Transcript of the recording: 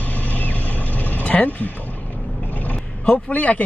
10 people. Hopefully I can